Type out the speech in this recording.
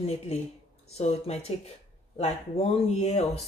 So it might take like 1 year or